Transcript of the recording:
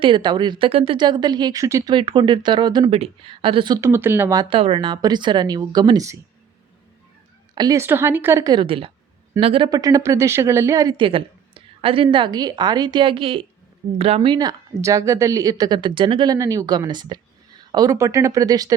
ಇರುತ್ತೆ. ಅವ್ರು ಇರ್ತಕ್ಕಂಥ ಜಾಗದಲ್ಲಿ ಹೇಗೆ ಶುಚಿತ್ವ ಇಟ್ಕೊಂಡಿರ್ತಾರೋ ಅದನ್ನು ಬಿಡಿ, ಅದರ ಸುತ್ತಮುತ್ತಲಿನ ವಾತಾವರಣ, ಪರಿಸರ ನೀವು ಗಮನಿಸಿ, ಅಲ್ಲಿ ಅಷ್ಟು ಹಾನಿಕಾರಕ ಇರೋದಿಲ್ಲ. ನಗರ ಪಟ್ಟಣ ಪ್ರದೇಶಗಳಲ್ಲಿ ಆ ರೀತಿಯಾಗಲ್ಲ. ಅದರಿಂದಾಗಿ ಆ ರೀತಿಯಾಗಿ ಗ್ರಾಮೀಣ ಜಾಗದಲ್ಲಿ ಇರ್ತಕ್ಕಂಥ ಜನಗಳನ್ನು ನೀವು ಗಮನಿಸಿದರೆ, ಅವರು ಪಟ್ಟಣ ಪ್ರದೇಶದಲ್ಲಿ.